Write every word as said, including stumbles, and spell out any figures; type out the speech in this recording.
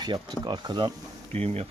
Yaptık. Arkadan düğüm yap.